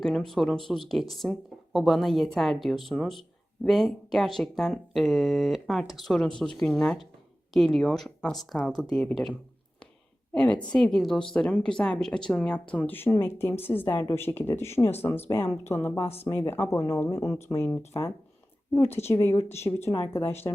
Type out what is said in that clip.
Günüm sorunsuz geçsin, o bana yeter diyorsunuz. Ve gerçekten artık sorunsuz günler geliyor, az kaldı diyebilirim. Evet sevgili dostlarım, güzel bir açılım yaptığımı düşünmekteyim. Sizler de o şekilde düşünüyorsanız beğen butonuna basmayı ve abone olmayı unutmayın lütfen. Yurt içi ve yurt dışı bütün arkadaşlarım.